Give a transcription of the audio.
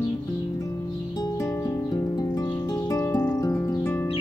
(no speech)